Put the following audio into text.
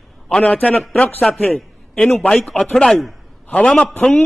અને અચાનક ટ્રક સાથે એનું બાઇક અથડાયું. હવામાં ફંગો.